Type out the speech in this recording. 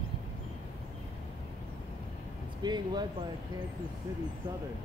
It's being led by a Kansas City Southern.